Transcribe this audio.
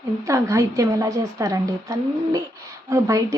ఇంత అఘాయిత్యం ఎలా చేస్తారండి? తన్ని బయట.